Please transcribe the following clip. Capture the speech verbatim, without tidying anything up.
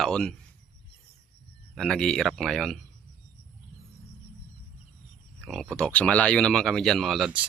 Taon na nag-iirap ngayon. Oh, putok. So malayo naman kami dyan, mga lods.